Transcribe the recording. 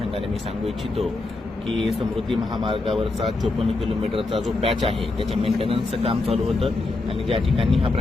अनुषंगाने मी सांगू इच्छितो की समृद्धी महामार्गावरचा 54 किलोमीटरचा जो पॅच आहे, त्याच्या मेंटेनन्सचं काम चालू होतं आणि ज्या ठिकाणी हा